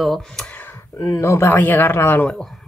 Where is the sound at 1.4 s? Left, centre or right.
Left.